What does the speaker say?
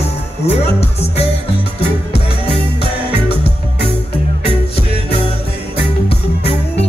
Rock steady to bang bang.